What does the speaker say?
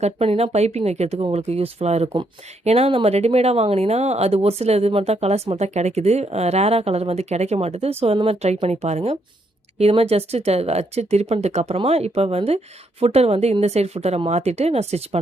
Cut பண்ணினா piping வைக்கிறதுக்கு உங்களுக்கு யூஸ்ஃபுல்லாக இருக்கும். ஏன்னா நம்ம ரெடிமேடாக வாங்கினீங்கன்னா அது ஒரு சில இது மட்டும் தான், கலர்ஸ் மட்டும் தான் கிடைக்குது. ரேராக கலர் வந்து கிடைக்க மாட்டுது. ஸோ அந்த மாதிரி ட்ரை பண்ணி பாருங்கள். இது மாதிரி ஜஸ்ட்டு வச்சு திருப்பினதுக்கு அப்புறமா இப்போ வந்து ஃபுட்டர் வந்து இந்த சைடு ஃபுட்டரை மாற்றிட்டு நான் ஸ்டிச்.